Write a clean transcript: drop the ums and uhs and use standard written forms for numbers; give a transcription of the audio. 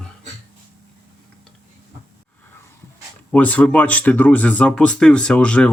Ось ви бачите, друзі, запустився вже.